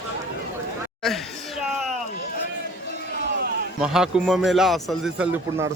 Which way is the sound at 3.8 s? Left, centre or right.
Centre.